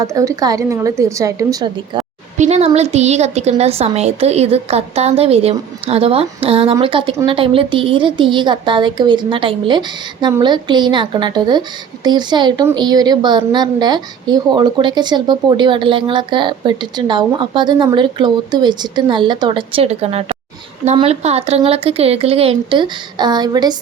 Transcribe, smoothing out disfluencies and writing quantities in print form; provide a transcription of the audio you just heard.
ഒരു കാര്യം നിങ്ങൾ തീർച്ചയായിട്ടും ശ്രദ്ധിക്കുക. പിന്നെ നമ്മൾ തീ കത്തിക്കേണ്ട സമയത്ത് ഇത് കത്താതെ വരും, അഥവാ നമ്മൾ കത്തിക്കുന്ന ടൈമിൽ തീരെ തീ കത്താതെയൊക്കെ വരുന്ന ടൈമിൽ നമ്മൾ ക്ലീൻ ആക്കണം കേട്ടോ. ഇത് തീർച്ചയായിട്ടും ഈ ഒരു ബർണറിന്റെ ഈ ഹോളിൽ കൂടെയൊക്കെ ചിലപ്പോൾ പൊടി പടലങ്ങളൊക്കെ പെട്ടിട്ടുണ്ടാവും. അപ്പോൾ അത് നമ്മളൊരു ക്ലോത്ത് വെച്ചിട്ട് നല്ല തുടച്ചെടുക്കണം കേട്ടോ. നമ്മൾ പാത്രങ്ങളൊക്കെ കഴുകൽ കഴിഞ്ഞിട്ട് ഇവിടെ.